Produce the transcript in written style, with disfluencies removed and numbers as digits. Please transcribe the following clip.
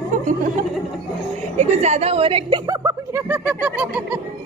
ये कुछ ज्यादा ओवर एक्टिंग हो गया।